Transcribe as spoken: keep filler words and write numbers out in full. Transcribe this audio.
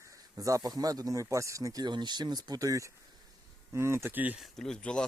Запах меду, думаю, пасічники його ні з чим не спутають. М, такий, дивлюсь, бджола.